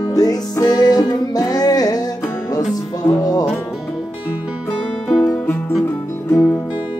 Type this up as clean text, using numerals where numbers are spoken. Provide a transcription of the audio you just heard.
They say every man must fall.